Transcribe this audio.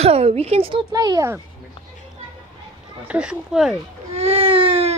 We can still play here. We can still play.